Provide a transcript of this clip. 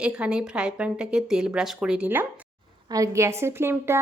এখানে ফ্রাই প্যানটাকে তেল ব্রাশ করে নিলাম। আর গ্যাসের ফ্লেমটা